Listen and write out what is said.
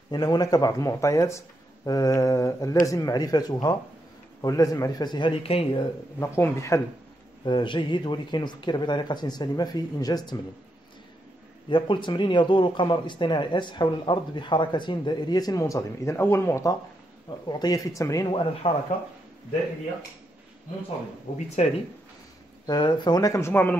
لأن هناك بعض المعطيات اللازم معرفتها أو اللازم معرفتها لكي نقوم بحل جيد ولكي نفكر بطريقة سليمة في إنجاز التمرين. يقول التمرين: يدور قمر اصطناعي S حول الأرض بحركة دائرية منتظمة. إذن أول معطى أعطي في التمرين هو أن الحركة دائرية منتظمة، وبالتالي فهناك مجموعة من